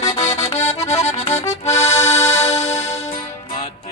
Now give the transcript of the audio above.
(no speech)